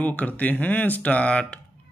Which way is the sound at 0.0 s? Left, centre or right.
Left.